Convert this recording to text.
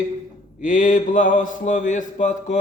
И благослови спадкоємцев.